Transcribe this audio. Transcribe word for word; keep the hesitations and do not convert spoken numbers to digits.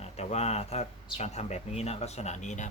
แต่ว่าถ้าการทำแบบนี้นะลักษณะนี้นะ